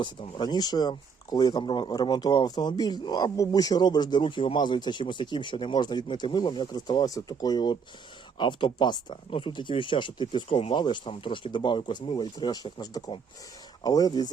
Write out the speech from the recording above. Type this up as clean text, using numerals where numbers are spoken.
Там раніше, коли я там ремонтував автомобіль, ну або будь-що робиш, де руки вимазуються чимось таким, що не можна відмити милом, я користувався такою от автопаста. Ну, тут таке відчуття, що ти піском валиш, там трошки додав якогось мила і треш як наждаком. Але дивіться,